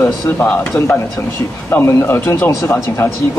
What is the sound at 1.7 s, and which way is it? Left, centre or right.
Speech, left.